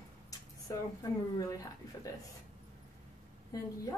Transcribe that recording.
So I'm really happy for this. And yeah.